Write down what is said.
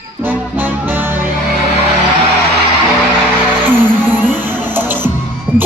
Are you ready?